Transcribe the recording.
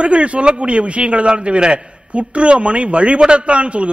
இவர்கள் சொல்லக்கூடிய விஷயங்கள் தான் தவிர புற்று அம்மனை வழிபடத்தான் சொல்கிறார்.